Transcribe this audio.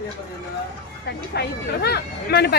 35. మన.